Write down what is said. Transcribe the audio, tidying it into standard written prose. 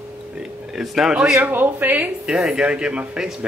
It's now just, your whole face? Yeah, I gotta get my face back.